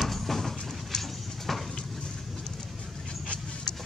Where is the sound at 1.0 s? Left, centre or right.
Centre.